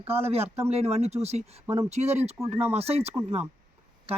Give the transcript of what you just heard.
రకాలవి అర్థం లేనివన్నీ చూసి మనం చీదరించుకుంటున్నాం, అసహించుకుంటున్నాం.